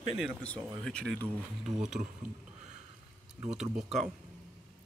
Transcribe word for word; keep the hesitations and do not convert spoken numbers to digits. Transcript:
Peneira, pessoal, eu retirei do, do outro, do outro bocal.